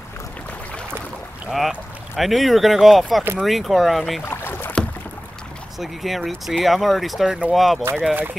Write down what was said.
I knew you were gonna go all fucking Marine Corps on me. It's like you can't really see. I'm already starting to wobble. I can't.